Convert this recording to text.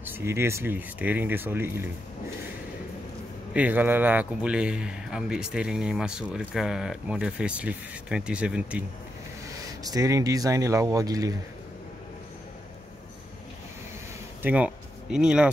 Seriously, steering dia solid gila. Eh, kalau lah aku boleh ambil steering ni masuk dekat model facelift 2017. Steering design ni lawa gila. Tengok, inilah.